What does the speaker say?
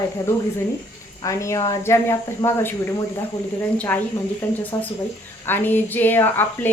आहेत ह्या दोघी जणी. आणि ज्या मी आता मागाशी व्हिडिओमध्ये दाखवली ते त्यांच्या आई, म्हणजे त्यांच्या सासूबाई. आणि जे आपले.